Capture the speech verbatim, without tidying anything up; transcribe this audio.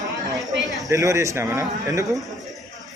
Delivery చేసినామేనా? ఎందుకు?